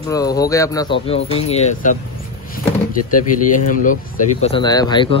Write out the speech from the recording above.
हो गया अपना शॉपिंग वॉपिंग, ये सब जितने भी लिए हैं हम लोग सभी पसंद आया भाई को।